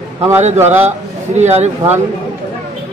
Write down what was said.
हमारे द्वारा श्री आरिफ खान।